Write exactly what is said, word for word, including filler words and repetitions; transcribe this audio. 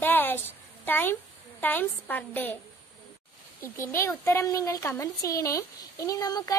Dash time times per day. ഇതിന്റെ ഉത്തരം നിങ്ങൾ കമന്റ് ചെയ്യണേ. ഇനി നമുക്ക്.